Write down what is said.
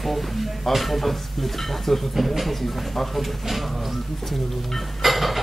Arsch runter. Jetzt braucht es ja schon für mehr Versuche. Arsch runter. 15 oder so.